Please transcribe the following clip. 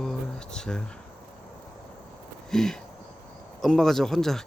참. 엄마가 저 혼자.